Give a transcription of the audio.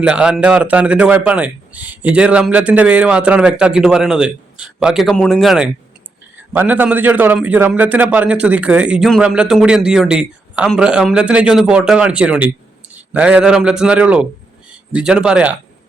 അത് എന്റെ വർത്താനത്തിന്റെ കുഴപ്പമാണ്. ഇജ് റംലത്തിന്റെ പേര് മാത്രമാണ് വ്യക്തമാക്കിയിട്ട് പറയണത്, ബാക്കിയൊക്കെ മുണുങ്ങാണ്. എന്നെ സംബന്ധിച്ചിടത്തോളം ഈ റംലത്തിനെ പറഞ്ഞ സ്ഥിതിക്ക് ഇജും റംലത്തും കൂടി എന്ത് ചെയ്യണ്ടി, ആ റംലത്തിനെ ഇജ്ജ് ഒന്ന് ഫോട്ടോ കാണിച്ചു തരുവേണ്ടി. എന്നാലേ ഏതാ റംലത്ത് എന്നറിയുള്ളൂ. ഇത് ഇജ്ജാണ് പറയാ.